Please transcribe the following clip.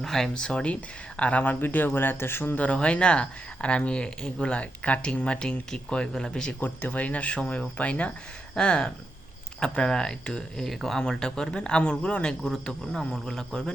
I am sorry. আর আমার ভিডিওগুলো এত সুন্দর হয় না, আর আমি এগুলা কাটিং মাটিং কি কয়গুলা বেশি করতে পারি না, সময়ও পাই না। হ্যাঁ, আপনারা একটু এরকম আমলটা করবেন, আমলগুলো অনেক গুরুত্বপূর্ণ, আমলগুলো করবেন।